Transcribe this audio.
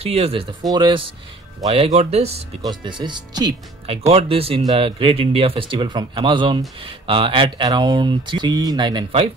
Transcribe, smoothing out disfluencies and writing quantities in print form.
3S, there's the 4S. Why I got this? Because this is cheap. I got this in the Great India Festival from Amazon at around 3995.